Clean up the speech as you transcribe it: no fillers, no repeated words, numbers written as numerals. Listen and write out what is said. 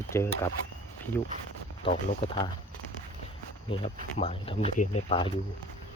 เจอกับพี่ยุ ต่อนกกระทา นี่ครับหมายทำเลในป่าอยู่